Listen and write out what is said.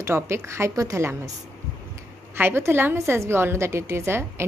Topic hypothalamus. Hypothalamus, as we all know that it is a